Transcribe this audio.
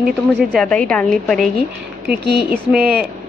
तो मुझे ज़्यादा ही डालनी पड़ेगी क्योंकि इसमें।